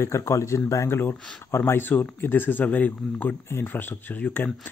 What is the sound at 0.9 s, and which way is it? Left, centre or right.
Speech, left.